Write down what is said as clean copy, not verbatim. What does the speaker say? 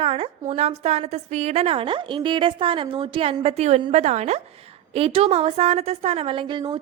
ആണ്. മൂന്നാം സ്ഥാനത്ത് സ്വീഡനാണ്. ഇന്ത്യയുടെ സ്ഥാനം 159 ആണ്. ഏറ്റവും അവസാനത്തെ സ്ഥാനം അല്ലെങ്കിൽ